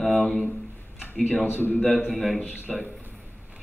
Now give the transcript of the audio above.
You can also do that and then just like.